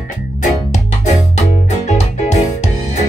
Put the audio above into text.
(no speech)